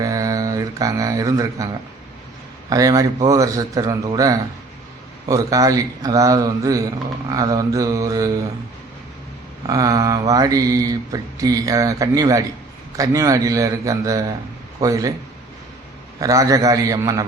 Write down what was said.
இருக்காங்க, இருந்திருக்காங்க. அதே மாதிரி போகர் சித்தர் வந்து கூட ஒரு காளி, அதாவது வந்து அதை வந்து ஒரு வாடிப்பட்டி கன்னிவாடியில் இருக்க அந்த கோயில் ராஜகாளி அம்மன்.